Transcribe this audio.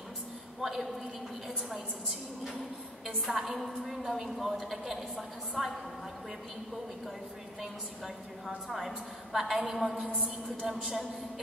What it really reiterated to me is that in through knowing God, again, it's like a cycle. Like we're people, we go through things, you go through hard times, but anyone can seek redemption.